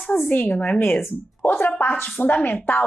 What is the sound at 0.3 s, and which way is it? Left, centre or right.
Speech, left.